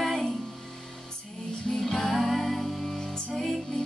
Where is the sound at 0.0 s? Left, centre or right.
Centre.